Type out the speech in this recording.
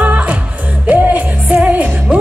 They say.